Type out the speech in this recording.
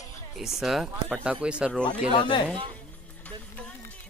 इस पट्टा को इस रोल किया जाता है।